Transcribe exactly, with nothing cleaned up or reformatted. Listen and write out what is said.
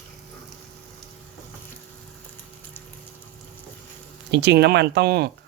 จริงๆน้ำมันต้อง